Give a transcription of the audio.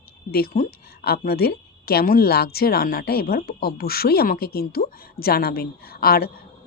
দেখুন আপনাদের কেমন লাগছে রান্নাটা, এবার অবশ্যই আমাকে কিন্তু জানাবেন। আর।